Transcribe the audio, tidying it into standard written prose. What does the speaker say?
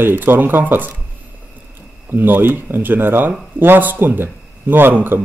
Ei, ți-o arunca în față. Noi, în general, o ascundem. Nu aruncăm.